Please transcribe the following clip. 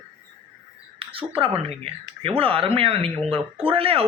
சூப்பராக பண்ணுறீங்க. எவ்வளோ அருமையான நீங்கள் உங்கள் குரலே.